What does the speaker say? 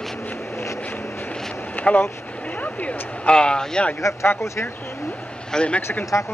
Hello. Can I help you? Yeah, you have tacos here? Mm-hmm. Are they Mexican tacos?